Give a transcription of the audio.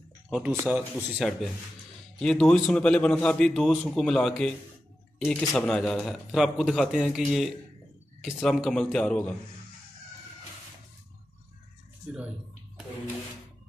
और दूसरा दूसरी साइड पे है। ये दो हिस्सों में पहले बना था, अभी दो हिस्सों को मिला के एक हिस्सा बनाया जा रहा है। फिर आपको दिखाते हैं कि ये किस तरह मुकम्मल तैयार होगा।